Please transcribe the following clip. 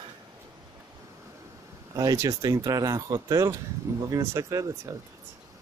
Aici este intrarea în hotel. Nu vă vine să credeți, ia uitați.